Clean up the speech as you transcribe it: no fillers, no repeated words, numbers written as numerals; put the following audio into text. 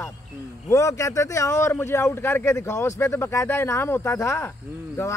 वो कहते थे आओ और मुझे आउट करके दिखाओ, उस पर तो बाकायदा इनाम होता था।